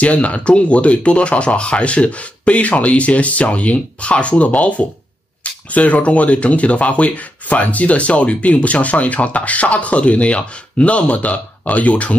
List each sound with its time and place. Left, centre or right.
0.0 s speech: left